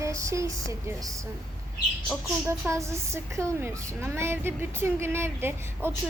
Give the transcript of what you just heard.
Şey hissediyorsun. Okulda fazla sıkılmıyorsun ama evde bütün gün evde otur.